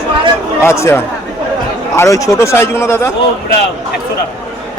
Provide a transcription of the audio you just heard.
আচ্ছা, আর ওই ছোটো সাইজগুলো দাদা? 100 টাকা।